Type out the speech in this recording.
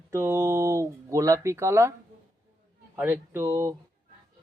একটু গোলাপি কালার আর একটু।